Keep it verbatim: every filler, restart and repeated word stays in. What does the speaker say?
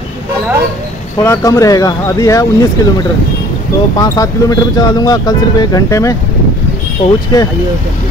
थोड़ा कम रहेगा। अभी है उन्नीस किलोमीटर, तो पाँच सात किलोमीटर भी चला लूँगा कल सिर्फ एक घंटे में पहुँच के।